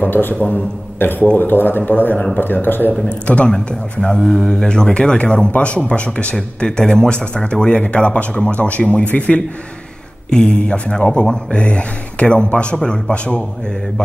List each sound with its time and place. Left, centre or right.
0.0 s speech: left
3.1 s speech: left
6.3 s speech: centre; by 9.4 s left
10.3 s speech: centre